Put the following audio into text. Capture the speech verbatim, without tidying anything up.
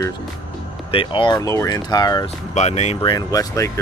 They are lower end tires by name brand Westlake.